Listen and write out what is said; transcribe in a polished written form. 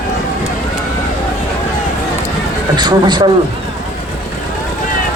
এক সুবিশাল।